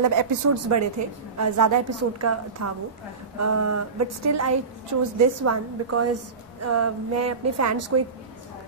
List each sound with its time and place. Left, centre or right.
0.0 s a woman's voice: right